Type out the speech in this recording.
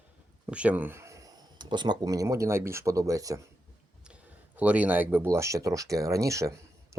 В общем, по смаку мені Моді найбільш подобається. Флоріна, якби була ще трошки раніше, то